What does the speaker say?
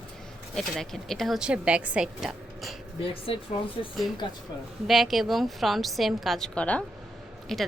এটা দেখেন, এটা হচ্ছে ব্যাক সাইডটা। Back side front side same কাজ করা। ব্যাক এবং ফ্রন্ট সেম কাজ করা। এটা।